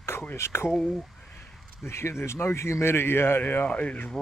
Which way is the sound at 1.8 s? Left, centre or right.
Left.